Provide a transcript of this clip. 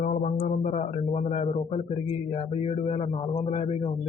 గ్రాముల బంగారం ధర 250 రూపాయలు పెరిగి 57,450గా ఉంది.